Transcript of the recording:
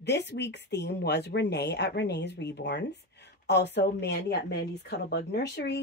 This week's theme was Renee at Renee's Reborns. Also, Mandy at Mandy's Cuttlebug Nursery.